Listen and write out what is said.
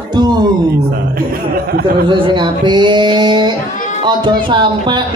Duh. Terus sing apik. Aja sampe.